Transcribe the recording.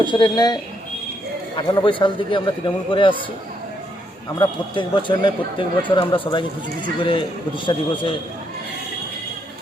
বছরের ন্যায় 98 সাল থেকে আমরা তৃণমূল করে আসছি। আমরা প্রত্যেক বছর নয়, প্রত্যেক বছর আমরা সবাইকে কিছু কিছু করে প্রতিষ্ঠা দিবসে।